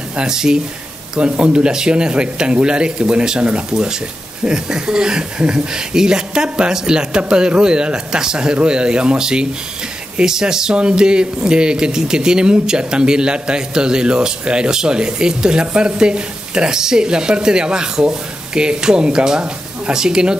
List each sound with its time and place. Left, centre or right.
0.1 s speech: centre